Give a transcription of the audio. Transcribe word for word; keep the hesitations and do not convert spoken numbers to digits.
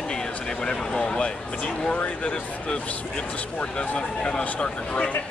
Is that it would ever go away. But do you worry that if the if the sport doesn't kind of start to grow,